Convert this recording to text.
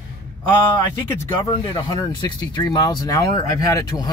I think it's governed at 163 miles an hour. I've had it to